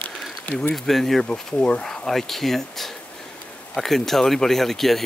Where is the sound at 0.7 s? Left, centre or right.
Centre.